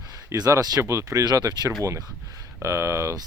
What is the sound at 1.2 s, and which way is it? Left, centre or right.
Speech, right.